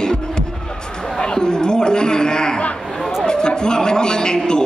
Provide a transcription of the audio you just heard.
โมล่า โมล่า แต่พ่อมาแต่งตัว